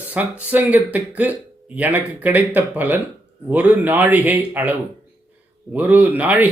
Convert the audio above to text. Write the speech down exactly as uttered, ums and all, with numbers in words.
சத்சங்கத்துக்கு எனக்கு கிடைத்த பலன் ஒரு நாழிகை அளவு. ஒரு நாழிகை.